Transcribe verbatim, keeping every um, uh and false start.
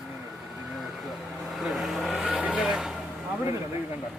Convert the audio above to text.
ഇങ്ങനെ എടുത്തിട്ട് ഇങ്ങനെ വെക്കുക. ഇത്രയേ ഉള്ളൂ. പിന്നെ ദേ അവിടെ കണ്ട.